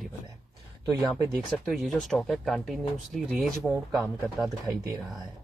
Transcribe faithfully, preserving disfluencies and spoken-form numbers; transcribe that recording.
है। तो यहाँ पे देख सकते हो ये जो स्टॉक है continuously range bound काम करता दिखाई दे रहा है।